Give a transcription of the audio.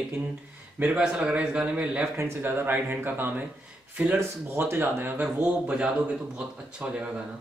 लेकिन मेरे को ऐसा लग रहा है इस गाने में लेफ्ट हैंड से ज़्यादा राइट हैंड का काम है। फिलर्स बहुत ज़्यादा है, अगर वो बजा दोगे तो बहुत अच्छा हो जाएगा गाना।